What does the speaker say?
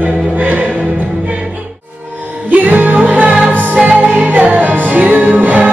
You have saved us, you.